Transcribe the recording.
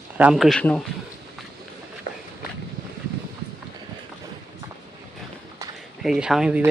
রামকৃষ্ণ, এই যে স্বামী।